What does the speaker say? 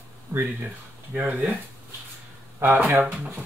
Ready to go there. Now,